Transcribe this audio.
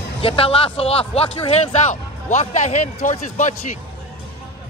Get that lasso off. Walk your hands out. Walk that hand towards his butt cheek.